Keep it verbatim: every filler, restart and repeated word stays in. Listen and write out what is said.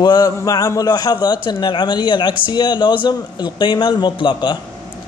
ومع ملاحظة أن العملية العكسية لازم القيمة المطلقة.